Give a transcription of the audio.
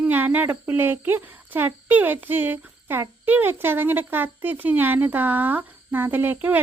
ഞാൻ അടുപ്പിലേക്ക് ചട്ടി വെച്ച് അതങ്ങോട്ട് കത്തിച്ച് ഞാനിതാ അതിലേക്ക്.